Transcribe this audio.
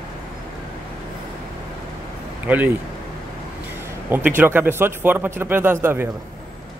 Olha aí. Vamos ter que tirar o cabeçote fora para tirar pedaço da vela.